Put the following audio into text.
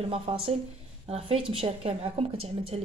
المفاصل، راه فايت مشاركة معكم، كنت عملتها.